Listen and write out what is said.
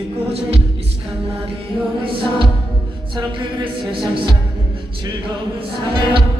꽂은 익숙한 라디오에서 사람들의 세상 사는 즐거운 사연.